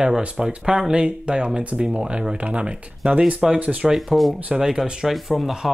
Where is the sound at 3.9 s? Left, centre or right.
Centre.